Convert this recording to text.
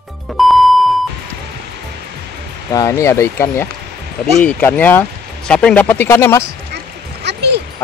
Nah, ini ada ikan ya. Tadi ikannya, siapa yang dapat ikannya, Mas? Abi.